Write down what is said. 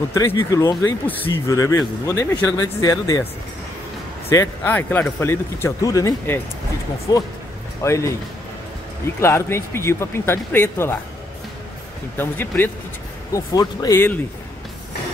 Com 3 mil quilômetros é impossível, não é mesmo? Não vou nem mexer na caminhonete zero dessa. Certo? Ah, e claro, eu falei do kit altura, né? É, kit conforto. Olha ele aí. E claro que a gente pediu para pintar de preto, olha lá. Pintamos de preto, kit conforto para ele.